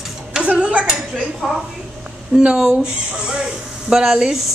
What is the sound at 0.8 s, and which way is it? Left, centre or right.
Dishes, centre.